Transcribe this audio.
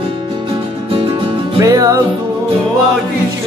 Beyaz duvak.